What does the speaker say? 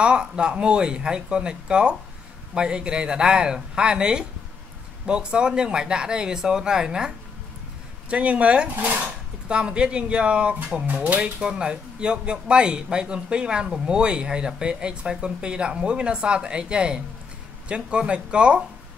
ដក1 ហើយគុណឲ្យកូ 3x ការ៉េដដែល ហើយអានេះបូក0យើងមិនបាច់ដាក់ទេ វា0ហើយណា។ អញ្ចឹងយើងមើលយើងបន្តមកទៀត យើងយក6គុណឲ្យយក3 3គុណ2បាន6 ហើយដល់ពេល x ស្វ័យគុណ2ដក1 វានៅសល់តែ x ទេ។ អញ្ចឹងគុណឲ្យកូ